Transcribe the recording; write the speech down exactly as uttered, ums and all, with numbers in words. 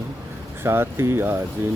সাথী আজ।